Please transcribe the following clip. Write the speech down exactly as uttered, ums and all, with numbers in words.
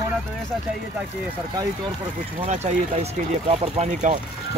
होना तो ऐसा चाहिए था कि सरकारी तौर पर कुछ होना चाहिए था इसके लिए, प्रॉपर पानी का।